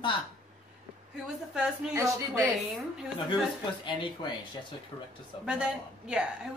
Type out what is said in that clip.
Who was the first New York queen? Who was the first any queen? She has to correct herself. But then, yeah, who